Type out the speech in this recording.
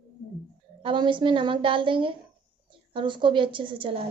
अब हम इसमें नमक डाल देंगे और उसको भी अच्छे से चला।